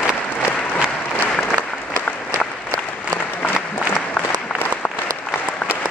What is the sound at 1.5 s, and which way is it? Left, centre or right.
Applause, left.